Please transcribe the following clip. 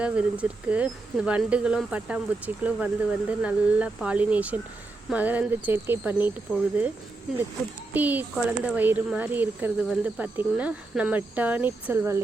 விரிஞ்சிருக்கு. இந்த வண்டுகளும் பட்டாம்பூச்சிகளும் வந்து வந்து நல்லா பாலினேஷன் மகரந்த சேர்க்கை பண்ணிட்டு போகுது. இந்த குட்டி குழந்த வயிறு மாதிரி இருக்கிறது வந்து பார்த்திங்கன்னா நம்ம டர்னிப் சொல்வோம்.